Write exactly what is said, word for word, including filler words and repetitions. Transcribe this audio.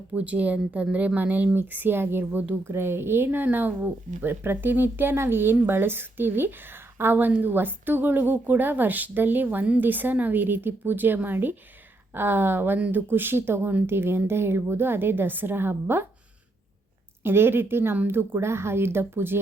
ಪೂಜೆ ಅಂತಂದರೆ ಮನೇಲಿ ಮಿಕ್ಸಿ ಆಗಿರ್ಬೋದು, ಗ್ರೈ ಏನೋ ನಾವು ಪ್ರತಿನಿತ್ಯ ನಾವು ಏನು ಬಳಸ್ತೀವಿ ಆ ಒಂದು ವಸ್ತುಗಳಿಗೂ ಕೂಡ ವರ್ಷದಲ್ಲಿ ಒಂದು ದಿವಸ ನಾವು ಈ ರೀತಿ ಪೂಜೆ ಮಾಡಿ ಒಂದು ಖುಷಿ ತೊಗೊತೀವಿ ಅಂತ ಹೇಳ್ಬೋದು. ಅದೇ ದಸರಾ ಹಬ್ಬ. ಇದೇ ರೀತಿ ನಮ್ಮದು ಕೂಡ ಆಯುಧ ಪೂಜೆ.